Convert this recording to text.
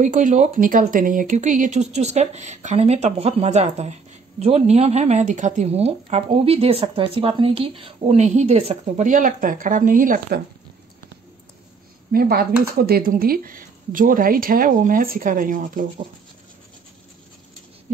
कोई कोई लोग निकलते नहीं है, क्योंकि ये चूस चूस कर खाने में तब बहुत मज़ा आता है। जो नियम है मैं दिखाती हूँ, आप वो भी दे सकते हो, ऐसी बात नहीं कि वो नहीं दे सकते, बढ़िया लगता है, ख़राब नहीं लगता। मैं बाद में इसको दे दूँगी, जो राइट है वो मैं सिखा रही हूँ आप लोगों को।